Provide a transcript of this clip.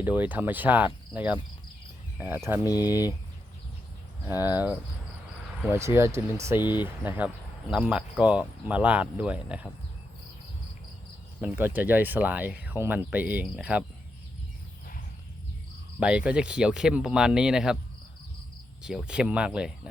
โดยธรรมชาตินะครับ ถ้ามี หัวเชื้อจุลินทรีย์นะครับ น้ำหมักก็มาราดด้วยนะครับ มันก็จะย่อยสลายของมันไปเองนะครับ ใบก็จะเขียวเข้มประมาณนี้นะครับ เขียวเข้มมากเลยนะ